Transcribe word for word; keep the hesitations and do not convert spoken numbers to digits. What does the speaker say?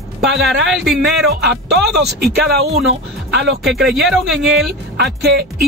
Pagará el dinero a todos y cada uno, a los que creyeron en él, a que